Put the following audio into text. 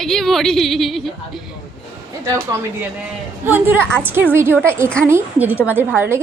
গিয়ে মরি। এটাও কমেডিয়ানে। বন্ধুরা, আজকের ভিডিওটা এখানেই। যদি তোমাদের ভালো লেগে